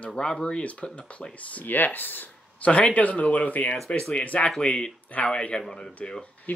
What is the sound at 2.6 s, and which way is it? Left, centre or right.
Speech, left.